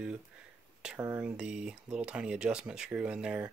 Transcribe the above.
Turn the little tiny adjustment screw in there.